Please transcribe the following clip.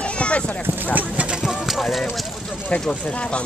Profesor jak Tak, ale tego też pan.